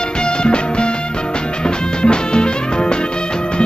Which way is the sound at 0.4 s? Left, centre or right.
Left.